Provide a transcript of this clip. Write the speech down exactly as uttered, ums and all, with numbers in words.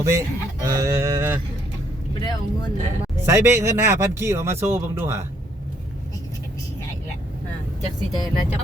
เบะเออ ไม่ได้เอาเงิน ใส่เบะเงินห้าพันกีบเอามาโซ่เบิ่งดูหา ใช่แหละ จักสิได้แล้วจัก.